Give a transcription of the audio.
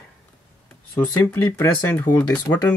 So simply press and hold this button.